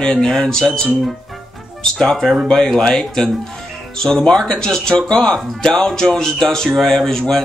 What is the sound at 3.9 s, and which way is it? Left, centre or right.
Speech, centre.